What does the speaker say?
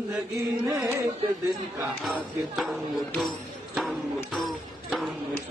जिंदगी ने एक दिन कहा कि तुम उठो, तुम उठो, तुम उठो।